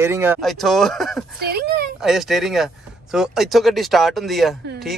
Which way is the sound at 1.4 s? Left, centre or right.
Right.